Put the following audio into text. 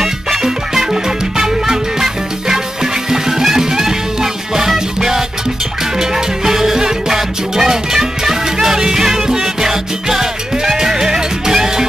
Use what you got, get what you want. You gotta use it. What you got. Yeah.